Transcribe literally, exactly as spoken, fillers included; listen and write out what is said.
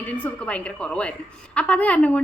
മെയിന്റനൻസും ഒക്കെ ഭയങ്കര കുറവായിരുന്നു. അപ്പോൾ അത് കാരണം കൊണ്ട്.